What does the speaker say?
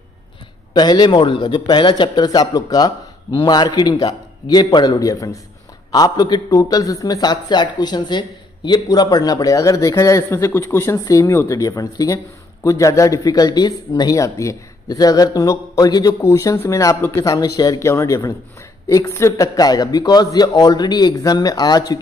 पहले मॉडल का जो पहला चैप्टर है आप लोग का मार्केटिंग का, ये पढ़ लो डियर फ्रेंड्स। आप लोग के टोटल इसमें 7 से 8 क्वेश्चन है, ये पूरा पढ़ना पड़ेगा। अगर देखा जाए इसमें से कुछ क्वेश्चन सेम ही होते हैं डियर फ्रेंड्स, ठीक है, कुछ ज़्यादा डिफिकल्टीज नहीं आती है। जैसे अगर तुम लोग, और ये जो क्वेश्चंस मैंने आप लोग के सामने शेयर किया ना डियर फ्रेंड्स, 100% आएगा, because ये ऑलरेडी एग्जाम में आ चुके।